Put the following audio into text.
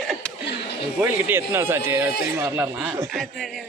இந்த கோயில் கிட்டே எத்தனை வருஷம் ஆச்சு தெரியுமா வரலாறுலாம்?